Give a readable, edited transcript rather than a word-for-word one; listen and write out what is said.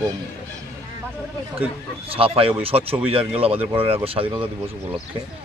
সাফাই স্বচ্ছ অভিযান গেল আমাদের 15ই আগস্ট স্বাধীনতা দিবস উপলক্ষে।